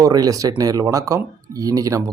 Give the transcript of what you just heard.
Real estate நேயர்கள் வணக்கம். இன்றைக்கி நம்ம